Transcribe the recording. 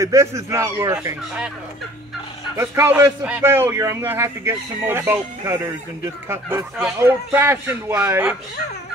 This is not working. Let's call this a failure. I'm gonna have to get some more bolt cutters and just cut this the old-fashioned way.